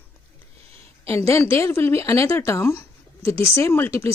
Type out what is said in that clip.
And then there will be another term with the same multiplicity.